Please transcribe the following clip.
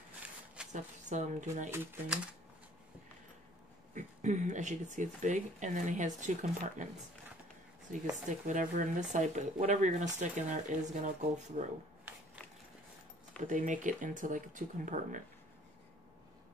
Except some do not eat thing. As you can see, it's big, and then it has two compartments. So you can stick whatever in this side, but whatever you're going to stick in there is going to go through. But they make it into like a two compartment.